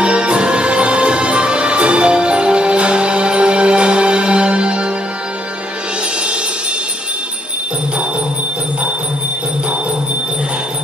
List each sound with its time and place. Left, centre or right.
0.0 s music: right